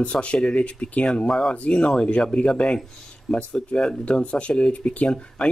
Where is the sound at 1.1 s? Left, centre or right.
Centre.